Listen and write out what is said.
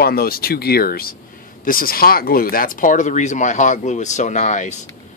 On those two gears. This is hot glue. That's part of the reason why hot glue is so nice.